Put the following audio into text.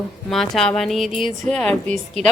মা চা বানিয়ে দিয়েছে আর বিস্কিট।